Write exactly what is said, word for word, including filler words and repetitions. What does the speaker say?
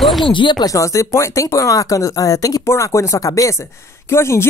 Hoje em dia, Platinós, tem, tem que pôr uma, tem que pôr uma coisa na sua cabeça, que hoje em dia